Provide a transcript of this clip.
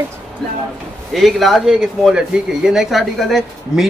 एक लार्ज है एक स्मॉल है, ठीक है। ये नेक्स्ट आर्टिकल है।